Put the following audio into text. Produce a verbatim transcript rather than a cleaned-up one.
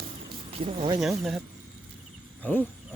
พี่น้องว่าหยังนะครับ เอา